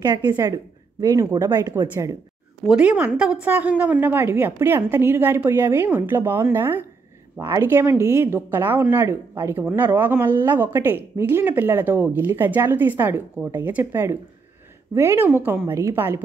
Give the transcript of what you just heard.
కేకేశాడు. వేణు కూడా బయటకు వచ్చాడు. ఉదయం అంత ఉత్సాహంగా ఉన్నవాడివి అప్పుడే అంత నీరు గారిపోయావే, ఒంట్లో బాగుందా? వాడికేమండి, దుక్కలా ఉన్నాడు. వాడికి ఉన్న రోగమల్లా ఒక్కటే, మిగిలిన పిల్లలతో గిల్లి కజ్జాలు తీస్తాడు, కోటయ్య చెప్పాడు. వేణు ముఖం మరీ పాలిపోయింది.